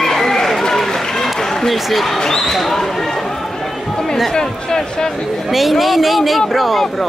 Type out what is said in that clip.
Nu är det slut. Kom igen, kör, kör, kör. Nej, nej, nej, nej. Bra, bra.